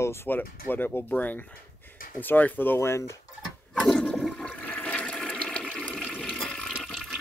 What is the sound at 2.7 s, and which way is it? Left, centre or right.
Speech, left.